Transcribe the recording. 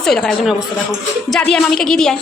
ওই দেখো একজনের অবস্থা দেখো। যা দিয়ে মামিকে গিয়ে দিয়ে।